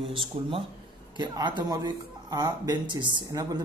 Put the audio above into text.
સ્કૂલમાં કે આ તમારું એક આ બેન્ચીસ છે, એના પર.